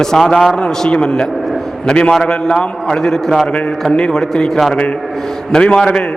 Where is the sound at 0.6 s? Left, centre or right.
Centre.